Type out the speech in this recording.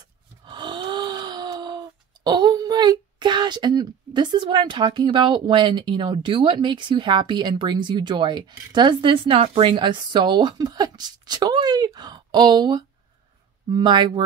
Oh my gosh. And this is what I'm talking about when, you know, do what makes you happy and brings you joy. Does this not bring us so much joy? Oh my word.